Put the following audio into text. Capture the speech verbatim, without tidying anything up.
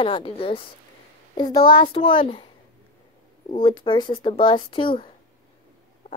Not do this. This is the last one. Ooh, it's versus the bus too.